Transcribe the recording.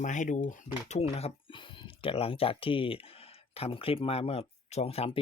มาให้ดูทุ่งนะครับ จะหลังจากที่ ทำคลิปมาเมื่อ2-3 ปี